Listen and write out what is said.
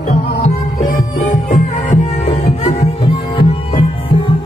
(no speech)